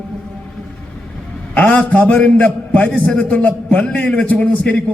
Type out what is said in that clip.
ആ ഖബറിന്റെ പരിസരത്തുള്ള പള്ളിയിൽ വെച്ചുകൊണ്ട് നിസ്കരിക്കും.